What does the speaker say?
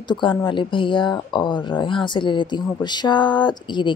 दुकान वाले भैया, और यहाँ से ले लेती हूँ प्रसाद। ये।